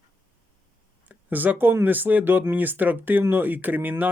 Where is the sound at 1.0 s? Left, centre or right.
Right.